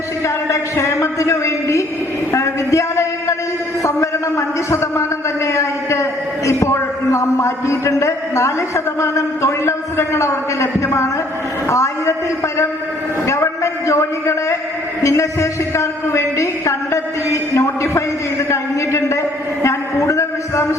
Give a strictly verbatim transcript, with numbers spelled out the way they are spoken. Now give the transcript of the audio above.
ഭിന്നശേഷിക്കാരുടെ ക്ഷേമത്തിനു വേണ്ടി ഏഹ്, വിദ്യാലയങ്ങളിൽ സംവരണം അഞ്ച് ശതമാനം തന്നെയായിട്ട് ഇപ്പോൾ നാം മാറ്റിയിട്ടുണ്ട്. നാല് ശതമാനം തൊഴിലവസരങ്ങൾ അവർക്ക് ലഭ്യമാണ്. ആയിരത്തിൽ പരം ഗവൺമെന്റ് ജോലികളെ ഭിന്നശേഷിക്കാർക്ക് വേണ്ടി കണ്ടെത്തി നോട്ടിഫൈ ചെയ്ത് കഴിഞ്ഞിട്ടുണ്ട്. ഞാൻ കൂടുതൽ വിശദാംശം.